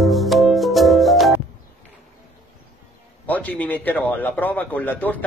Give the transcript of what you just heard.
Oggi mi metterò alla prova con la torta.